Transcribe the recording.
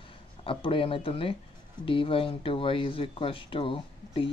అప్పుడు ఏమవుతుంది? Dy into y is equals to.